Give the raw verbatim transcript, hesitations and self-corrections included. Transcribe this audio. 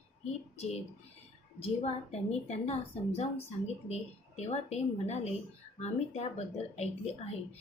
ही जेव्हा त्यांनी त्यांना समजावून सांगितले तेव्हा ते म्हणाले, आम्ही त्याबद्दल ऐकले आहे.